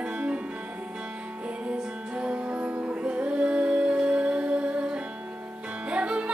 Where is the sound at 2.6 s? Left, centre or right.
Right.